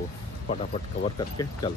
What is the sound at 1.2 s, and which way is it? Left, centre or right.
Speech, centre.